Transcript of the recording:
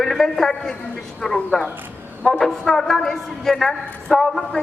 Ölüme terk edilmiş durumda. Mapuslardan esirgenen sağlık ve